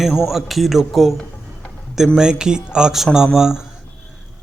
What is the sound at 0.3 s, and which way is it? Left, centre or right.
A man's voice, centre.